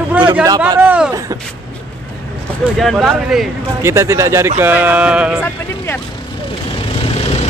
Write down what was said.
Belum dapat. Baru. Tuh, jalan baru nih. Kita tidak jadi ke Sampai di.